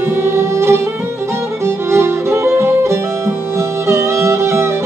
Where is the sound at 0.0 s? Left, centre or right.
Right.